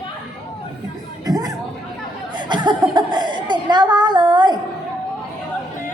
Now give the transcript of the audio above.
ติดหน้าบ้านเลย